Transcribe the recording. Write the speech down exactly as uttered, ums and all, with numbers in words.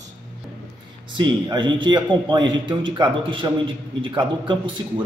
Sim, a gente acompanha, a gente tem um indicador que chama de indicador Campo Seguro.